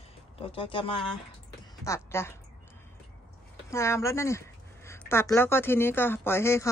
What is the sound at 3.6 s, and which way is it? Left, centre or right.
Speech, centre.